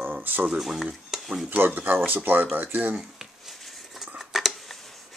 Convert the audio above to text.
So that when you plug the power supply back in,